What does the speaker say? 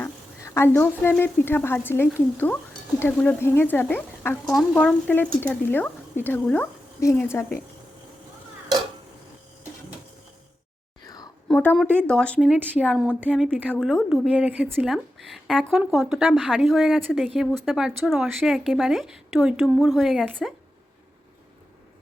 আর লো ফ্লেমে পিঠা ভাজলেই কিন্তু পিঠাগুলো ভেঙে যাবে, আর কম গরম তেলে পিঠা দিলেও পিঠাগুলো ভেঙে যাবে। মোটামুটি 10 মিনিট শিরার মধ্যে আমি পিঠাগুলো ডুবিয়ে রেখেছিলাম। এখন কতটা ভারী হয়ে গেছে দেখে বুঝতে পারছো, রসে একেবারে টইটুম্বুর হয়ে গেছে।